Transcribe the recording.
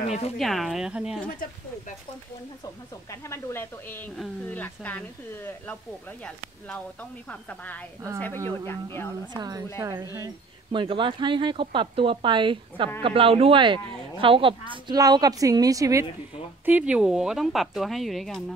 มีทุกอย่างเลยนะคะเนี่ย คือมันจะปลูกแบบปนๆผสมผสมกันให้มันดูแลตัวเอง คือหลักการก็คือเราปลูกแล้วอย่าเราต้องมีความสบาย เราใช้ประโยชน์อย่างเดียวเราให้มันดูแลกันเอง เหมือนกับว่าให้เขาปรับตัวไปกับเราด้วย เขากับเรากับสิ่งมีชีวิตที่อยู่ก็ต้องปรับตัวให้อยู่ด้วยกันนะ